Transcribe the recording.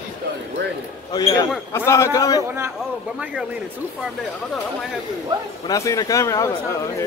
Started running. Oh yeah, I saw her coming. But my hair leaning too far back. Hold up, I might have to. What? When I seen her coming, I was like, oh, okay.